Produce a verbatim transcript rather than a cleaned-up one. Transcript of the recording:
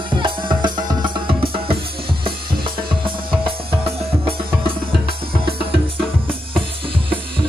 (no speech)